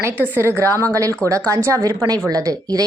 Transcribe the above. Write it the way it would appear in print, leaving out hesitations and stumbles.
அனைத்து சிறு கிராமங்களில் கூட கஞ்சா விற்பனை உள்ளது. இதை